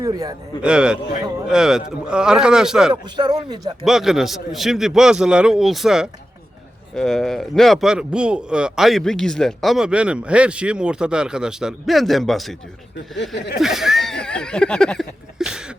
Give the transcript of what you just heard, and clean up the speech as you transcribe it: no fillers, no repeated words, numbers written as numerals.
Yani. Evet. Evet. Arkadaşlar Yani öyle kuşlar olmayacak. Yani. Bakınız şimdi bazıları olsa ne yapar? Bu ayıbı gizler. Ama benim her şeyim ortada arkadaşlar. Benden bahsediyor.